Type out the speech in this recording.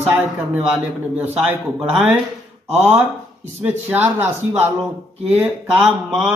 व्यवसाय करने वाले अपने व्यवसाय को बढ़ाएं और इसमें 4 राशि वालों के का।